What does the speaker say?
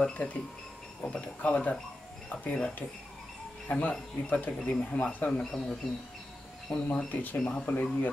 ඇති ඔබට කවදත් අපේ රටේ හැම විපතකදීම හැම අසරණකමකදීම මුළු මහත් විශ්වයේ මහ පොළොවේ ජීවත්.